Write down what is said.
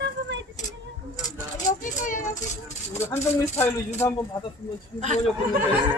우리 한정민 스타일로 인사 한번 받았으면 참 좋았겠는데.